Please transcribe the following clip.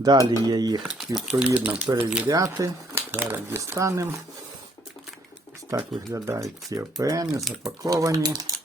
Далі я їх відповідно перевіряти. Зараз дістанемо. Ось так виглядають ці ОПН, запаковані.